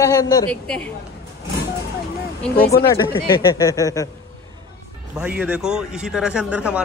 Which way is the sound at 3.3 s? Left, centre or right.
Centre.